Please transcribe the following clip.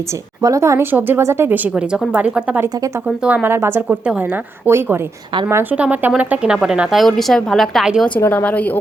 বলো তো, আমি সবজির বাজারটাই বেশি করি। যখন বাড়ির কর্তা বাড়ি থাকে তখন তো আমার আর বাজার করতে হয় না, ওই করে। আর মাংসটা আমার তেমন একটা কেনা পড়ে না, তাই ওর বিষয়ে ভালো একটা আইডিয়াও ছিল না আমার। ওই।